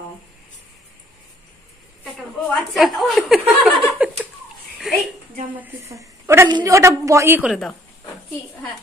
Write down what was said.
ও আচ্ছা, এই জামা। ওটা ওটা ইয়ে করে দাও। কি? হ্যাঁ।